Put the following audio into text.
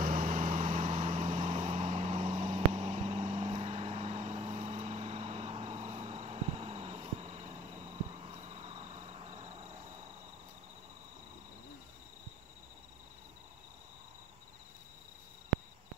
(no speech)